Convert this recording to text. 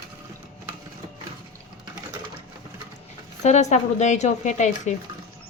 સરસ આપણું દહીં જો ફેટાય છે.